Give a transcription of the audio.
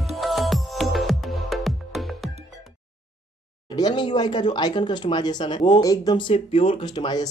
Realme UI का जो icon customization है वो एकदम से प्योर कस्टमाइजेशन।